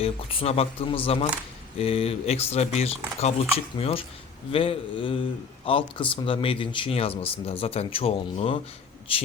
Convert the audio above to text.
Kutusuna baktığımız zaman ekstra bir kablo çıkmıyor ve alt kısmında Made in China yazmasından zaten çoğunluğu Çin.